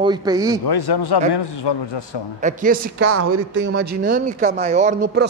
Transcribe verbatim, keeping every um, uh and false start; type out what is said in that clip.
O I P I. Dois anos a é, menos de desvalorização, né? É que esse carro ele tem uma dinâmica maior no processo.